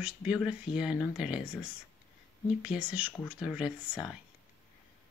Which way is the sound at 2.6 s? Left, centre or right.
Centre.